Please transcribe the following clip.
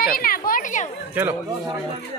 चलो।